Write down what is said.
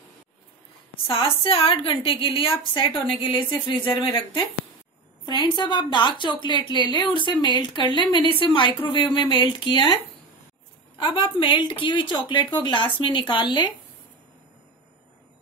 7 से 8 घंटे के लिए आप सेट होने के लिए इसे फ्रीजर में रख दें। फ्रेंड्स, अब आप डार्क चॉकलेट ले लें और उसे मेल्ट कर लें। मैंने इसे माइक्रोवेव में मेल्ट किया है। अब आप मेल्ट की हुई चॉकलेट को ग्लास में निकाल लें।